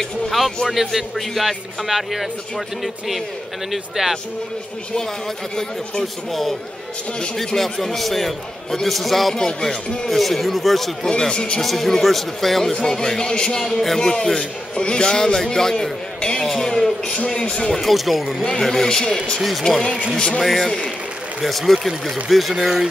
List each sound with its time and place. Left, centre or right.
0.7 s a man's voice: centre
3.7 s speech: centre
7.3 s a man's voice: centre
9.3 s a man's voice: centre
10.0 s a man's voice: centre
11.1 s speech: left
11.6 s a man's voice: centre; by 13.6 s left
13.7 s a man's voice: centre
17.3 s speech: left
17.6 s a man's voice: centre
20.3 s a man's voice: centre